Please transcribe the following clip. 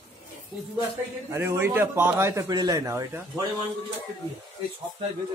কচু গাছটাই কেটে। আরে ওইটা পাকায় তো পেড়ে লাই না ওইটা। ঘরে মান কচু গাছ কেটে দিয়ে। এই সবটাই।